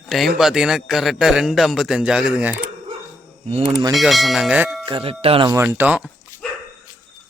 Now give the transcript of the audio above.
Time பார்த்தீங்கன்னா கரெக்டாக 2:55 ஆகுதுங்க. 3 மணிக்கு வர சொன்னாங்க. கரெக்டாக நம்ம வந்துட்டோம்.